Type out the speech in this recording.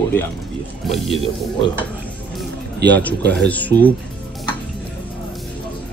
भाई ये देखो, ये आ चुका है सूप।